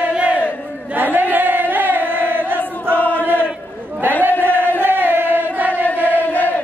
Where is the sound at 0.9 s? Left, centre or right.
Right.